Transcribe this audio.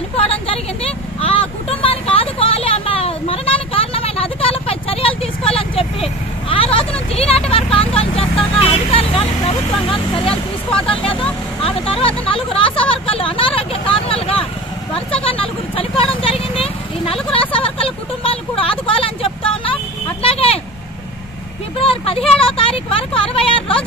చనిపోవడం జరిగింది. ఆ కుటుంబానికి ఆదుకోవాలి, ఆ మరణానికి కారణమైన అధికారులపై చర్యలు తీసుకోవాలని చెప్పి ఆ రోజు నుంచి ఈనాటి వరకు ఆందోళన చేస్తున్న అధికారులు కానీ ప్రభుత్వం కానీ చర్యలు తీసుకోవడం లేదు. ఆమె తర్వాత నలుగురు ఆశా వర్కర్లు అనారోగ్య కారణాలుగా వరుసగా నలుగురు చనిపోవడం జరిగింది. ఈ నలుగురు ఆశా వర్కర్ల కుటుంబాలను కూడా ఆదుకోవాలని చెప్తా ఉన్నాం. అట్లాగే ఫిబ్రవరి 17వ తారీఖు వరకు 66 రోజులు.